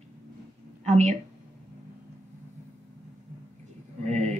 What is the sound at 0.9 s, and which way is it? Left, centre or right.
Speech, right.